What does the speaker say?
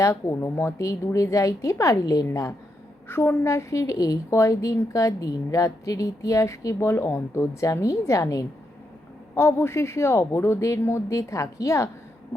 কোনো মতেই দূরে যাইতে পারিলেন না। সন্ন্যাসীর এই কয়দিনকার দিনরাত্রের ইতিহাস কেবল অন্তর্যামীই জানেন। অবশেষে অবরোধের মধ্যে থাকিয়া।